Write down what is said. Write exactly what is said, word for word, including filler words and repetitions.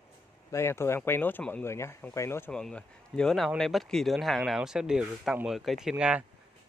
Đây thôi em quay nốt cho mọi người nhá, em quay nốt cho mọi người. Nhớ là hôm nay bất kỳ đơn hàng nào sẽ đều được tặng một cây thiên nga.